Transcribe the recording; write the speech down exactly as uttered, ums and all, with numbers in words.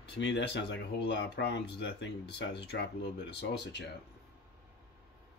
To me, that sounds like a whole lot of problems if that thing decides to drop a little bit of sausage out.